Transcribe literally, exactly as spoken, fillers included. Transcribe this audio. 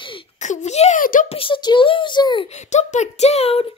Yeah, don't be such a loser. Don't back down.